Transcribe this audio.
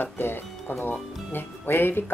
ってこのね、親指か。